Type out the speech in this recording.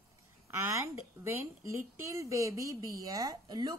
And when little baby bear looked.